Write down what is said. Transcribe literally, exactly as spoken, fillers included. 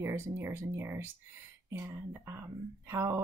Years and years and years, and um, how